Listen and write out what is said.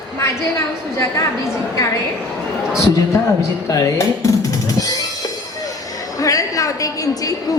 माझे नाव सुजाता अभिजित काळे. सुजाता अभिजित काळे. हळद लावते किंचित.